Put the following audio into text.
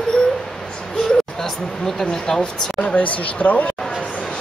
Das mit Mutter nicht aufzahlen, weil es ist drauf.